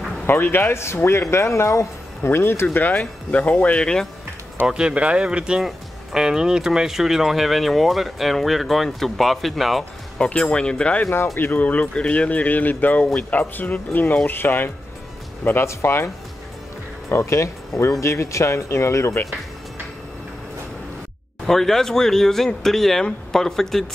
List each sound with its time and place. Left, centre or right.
0.3 s speech: left
2.2 s speech: left
2.7 s speech: left
3.8 s speech: centre
4.6 s speech: right
5.6 s speech: centre
10.1 s speech: centre
11.3 s speech: left
15.5 s speech: left
17.2 s speech: left
21.5 s speech: centre